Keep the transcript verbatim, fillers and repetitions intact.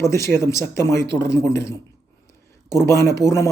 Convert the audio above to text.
പ്രതിഷേധം ശക്തമായി തുടർന്നുകൊണ്ടിരുന്നു. കുർബാന പൂർണ്ണമായി.